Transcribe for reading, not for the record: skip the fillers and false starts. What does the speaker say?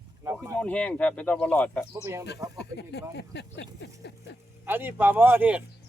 โอ้คือโยนแห้งแท้เป็นตะบลอดแท้ บ่เป็นหยังหรอกครับเอาไปกินบ้าง อันนี้ปลาหมอเทศ